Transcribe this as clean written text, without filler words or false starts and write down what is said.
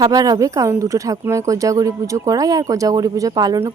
খাবার হবে, কারণ দুটো ঠাকুমাই কোজাগরী পুজো করায় আর কোজাগরী পুজো পালনও।